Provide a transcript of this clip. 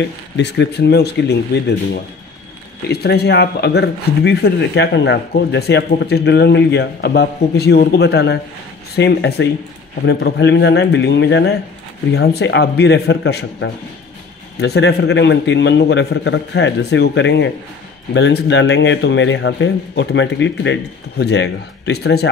Description में उसकी link भी दे दूँगा। तो इस तरह से आप अगर खुद भी, फिर क्या करना है आपको, जैसे आपको $25 मिल गया, अब आपको किसी और को बताना है, सेम ऐसे ही अपने प्रोफाइल में जाना है, बिलिंग में जाना है और यहाँ से आप भी रेफ़र कर सकते हैं। जैसे रेफ़र करेंगे, मैंने 3 बंदों को रेफ़र कर रखा है, जैसे वो करेंगे बैलेंस डालेंगे तो मेरे यहाँ पे ऑटोमेटिकली क्रेडिट हो जाएगा। तो इस तरह से।